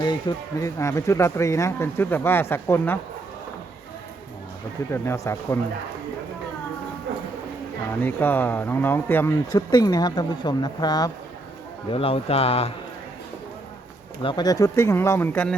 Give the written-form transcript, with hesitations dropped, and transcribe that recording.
ไม่ใช่ชุดไม่ใช่เป็นชุดราตรีนะ เป็นชุดแบบว่าสากลเนาะ เป็นชุดแบบแนวสากล นี่ก็น้องๆเตรียม shooting นะครับท่านผู้ชมนะครับ เดี๋ยวเราก็จะ shooting ของเราเหมือนกันนะ